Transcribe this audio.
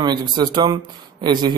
Music system, AC.